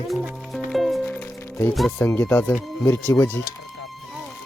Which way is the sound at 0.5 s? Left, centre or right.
Centre.